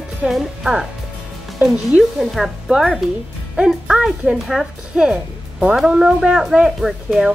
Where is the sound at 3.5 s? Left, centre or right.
Centre.